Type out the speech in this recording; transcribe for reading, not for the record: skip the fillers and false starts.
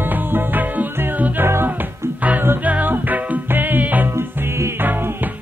Little girl, can't you see?